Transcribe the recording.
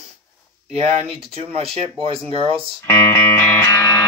Yeah, I need to tune my shit, boys and girls.